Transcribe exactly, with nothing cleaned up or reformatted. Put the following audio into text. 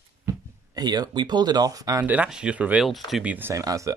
Here, we pulled it off, and it actually just revealed to be the same as the